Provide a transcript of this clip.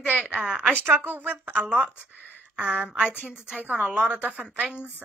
That I struggle with a lot. I tend to take on a lot of different things.